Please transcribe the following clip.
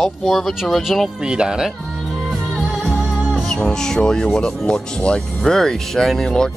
All four of its original feet on it. Just want to show you what it looks like. Very shiny look.